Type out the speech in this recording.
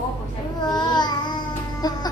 Bocah.